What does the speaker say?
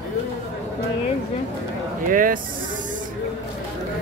Yes. Yes.